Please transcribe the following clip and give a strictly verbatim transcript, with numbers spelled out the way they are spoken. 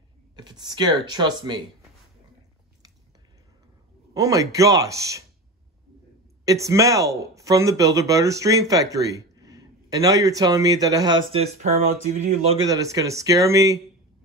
If it's scared, trust me. Oh my gosh. It's Mel from the Builder Builder's Dream Factory. And now you're telling me that it has this Paramount D V D logo that is gonna scare me?